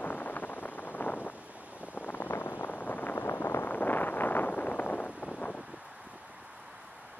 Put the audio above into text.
(no speech)